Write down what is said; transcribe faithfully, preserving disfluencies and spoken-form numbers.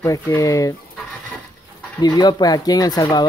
Pues que vivió pues aquí en El Salvador.